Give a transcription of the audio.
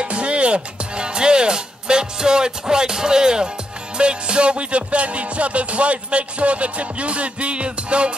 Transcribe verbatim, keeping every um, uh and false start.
Here, yeah, make sure it's quite clear. Make sure we defend each other's rights. Make sure the community is no